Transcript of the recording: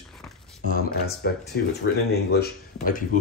aspect too. It's written in English by people.